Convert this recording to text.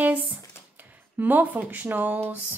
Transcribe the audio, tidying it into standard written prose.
More functionals.